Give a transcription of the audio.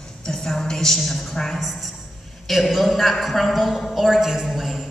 The foundation of Christ. It will not crumble or give way.